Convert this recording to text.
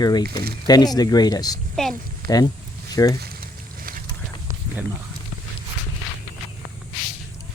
Your rating. 10 is the greatest. 10. 10? Sure? Yan mo.